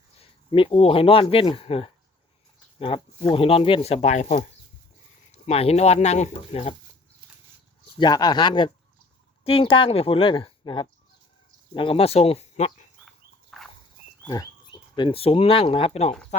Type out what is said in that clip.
มีอู่ให้นอนเว็นนะครับ อู่ให้นอนเว็นสบายพอ หมาหินอ่อนนั่งนะครับ อยากอาหารก็กิ้งก้างไปพุ่นเลยนะครับ แล้วก็มาส่งเนาะ เป็นซุ้มนั่งนะครับพี่น้อง